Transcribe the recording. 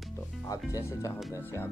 तो आप जैसे चाहो वैसे आप।